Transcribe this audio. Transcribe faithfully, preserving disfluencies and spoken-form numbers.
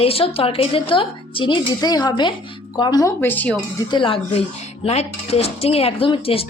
এইসব তরকারিতে তো চিনি দিতেই হবে, কম হোক বেশি হোক দিতে লাগবেই, না টেস্টিংয়ে একদমই টেস্ট।